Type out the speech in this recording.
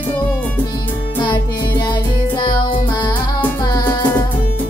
Do que materializa uma alma.